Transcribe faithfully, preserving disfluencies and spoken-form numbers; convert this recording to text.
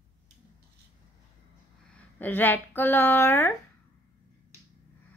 Red color.